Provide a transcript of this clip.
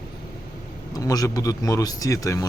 Ну, може, будуть морозці, та й може.